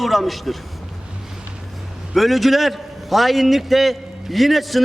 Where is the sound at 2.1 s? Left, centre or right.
Centre.